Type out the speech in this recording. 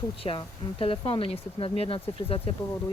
Czucia. Telefony, niestety nadmierna cyfryzacja powoduje,